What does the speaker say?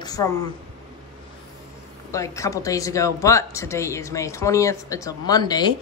From like a couple days ago, but today is May 20th. It's a Monday.